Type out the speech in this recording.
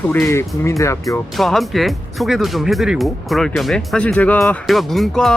우리 국민대학교 저와 함께 소개도 좀 해드리고 그럴 겸에, 사실 제가 문과